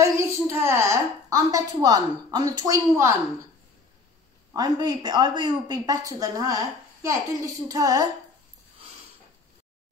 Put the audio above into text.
Don't listen to her. I'm better one. I'm the twin one. I will be better than her. Yeah, don't listen to her.